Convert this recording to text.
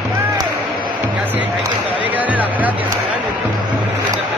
Casi hay que todavía que darle las gracias a Dani.